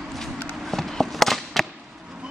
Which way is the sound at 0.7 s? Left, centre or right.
Centre.